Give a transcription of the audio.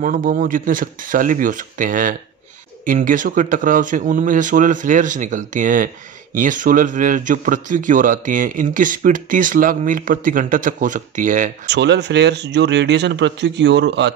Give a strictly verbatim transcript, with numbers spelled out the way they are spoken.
परमाणु बमों जितने शक्तिशाली भी हो सकते हैं। इन गैसों के टकराव से उनमें से सोलर फ्लेयर्स निकलती हैं। ये सोलर फ्लेयर्स जो पृथ्वी की ओर आती हैं, इनकी स्पीड तीस लाख मील प्रति घंटा तक हो सकती है। सोलर फ्लेयर्स जो रेडिएशन पृथ्वी की ओर आती।